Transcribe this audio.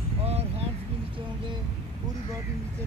और हैंड्स भी नीचे होंगे, पूरी बॉडी नीचे।